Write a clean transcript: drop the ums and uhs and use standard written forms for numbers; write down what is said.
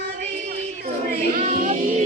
துணை.